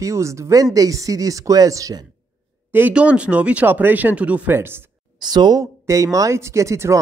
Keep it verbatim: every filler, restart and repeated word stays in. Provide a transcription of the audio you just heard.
When they see this question. They don't know which operation to do first, so they might get it wrong.